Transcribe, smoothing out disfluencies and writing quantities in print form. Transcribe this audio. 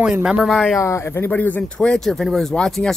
Remember my, if anybody was in Twitch or if anybody was watching yesterday,